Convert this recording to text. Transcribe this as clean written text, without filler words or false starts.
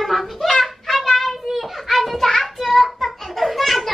Yeah, hi guys, I just.